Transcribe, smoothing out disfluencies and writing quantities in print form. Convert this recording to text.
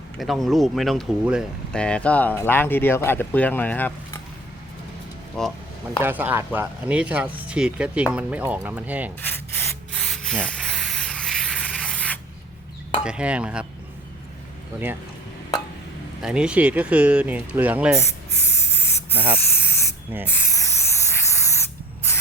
ไม่ต้องลูบไม่ต้องถูเลย แต่ก็ล้างทีเดียวก็อาจจะเปลืองหน่อยนะครับ เพราะมันจะสะอาดกว่า อันนี้จะฉีดก็จริงมันไม่ออกนะมันแห้ง เนี่ย จะแห้งนะครับ ตัวเนี้ย แต่อันนี้ฉีดก็คือนี่เหลืองเลย นะครับ เนี่ย